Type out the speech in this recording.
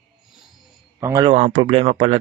Pangalawa, ang problema pala.